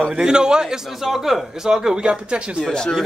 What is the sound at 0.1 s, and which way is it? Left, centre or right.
Speech, centre.